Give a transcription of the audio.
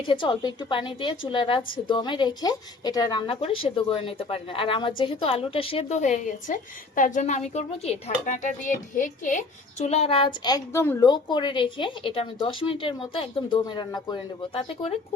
সেক্ষেত্রে অল্প একটু পানি দিয়ে চুলার আঁচ দমে রেখে এটা রান্না করে সেদ্ধ করে নিতে পারেন। আর আমার যেহেতু আলুটা সেদ্ধ হয়ে গেছে, তার জন্য আমি করব কি, ঢাকনাটা দিয়ে ঢেকে চুলার আঁচ একদম লো করে রেখে এটা আমি 10 মিনিটের মতো একদম দমে রান্না করে নেব। তাতে করে খুব